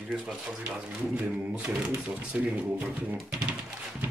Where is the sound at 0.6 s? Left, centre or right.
Right.